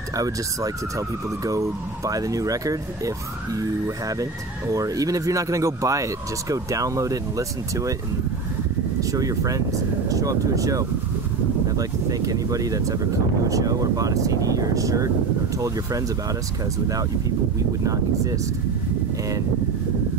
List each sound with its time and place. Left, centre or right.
0.1 s speech: right
9.1 s speech: right
17.8 s speech: right